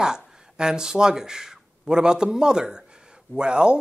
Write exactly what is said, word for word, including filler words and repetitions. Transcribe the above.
and sluggish. What about the mother? Well,